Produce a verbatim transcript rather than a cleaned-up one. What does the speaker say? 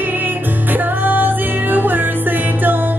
'Cause your words, they don't.